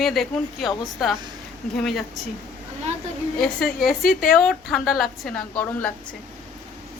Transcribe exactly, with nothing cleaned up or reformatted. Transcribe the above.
দেখুন কি অবস্থা, ঘেমে যাচ্ছি। এসি এসিতেও ঠান্ডা লাগছে না, গরম লাগছে।